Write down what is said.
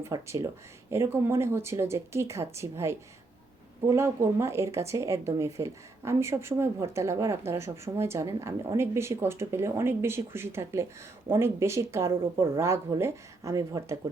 ফাটছিল, এরকম মনে হচ্ছিল যে কি খাচ্ছি ভাই। পোলাও কোরমা এর কাছে একদমই ফেল। আমি সবসময় ভর্তা লাভার, আপনারা সবসময় জানেন। আমি অনেক বেশি কষ্ট পেলে, অনেক বেশি খুশি থাকলে, অনেক বেশি কারোর ওপর রাগ হলে আমি ভর্তা করি।